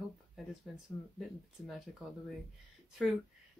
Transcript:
Hope there's been some little bits of magic all the way through.